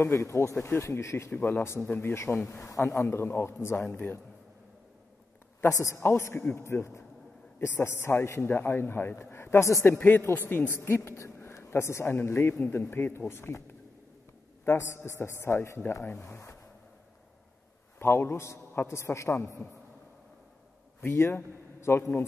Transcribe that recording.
Können wir getrost der Kirchengeschichte überlassen, wenn wir schon an anderen Orten sein werden. Dass es ausgeübt wird, ist das Zeichen der Einheit. Dass es den Petrusdienst gibt, dass es einen lebenden Petrus gibt. Das ist das Zeichen der Einheit. Paulus hat es verstanden. Wir sollten uns